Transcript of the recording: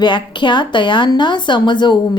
व्याख्या तयांना समजवू.